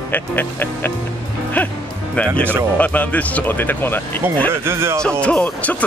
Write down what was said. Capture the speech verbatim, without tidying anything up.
何でしょう。何でしょう、出てこない。僕もね、全然あのちょっとちょっと。